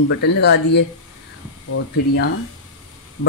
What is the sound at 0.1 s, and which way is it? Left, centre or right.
Speech, left.